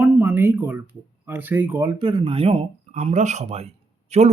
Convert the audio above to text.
মানেই গল্প, আর সেই গল্পের নায়ক আমরা সবাই। চলুন।